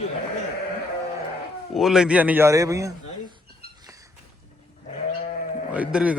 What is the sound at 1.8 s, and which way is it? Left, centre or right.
A man's voice, centre.